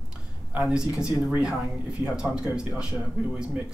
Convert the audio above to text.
And as you can see in the rehang, if you have time to go to the usher, we always mix